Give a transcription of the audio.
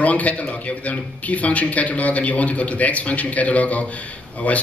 Wrong catalog. You have the P function catalog and you want to go to the X function catalog or vice.